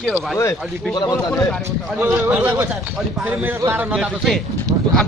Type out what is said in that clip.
के हो भाइ? अलि।